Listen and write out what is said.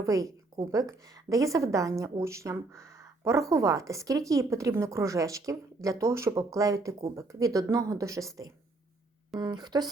Кубик дає завдання учням порахувати, скільки їй потрібно кружечків для того, щоб обклеїти кубик від 1 до 6. Хтось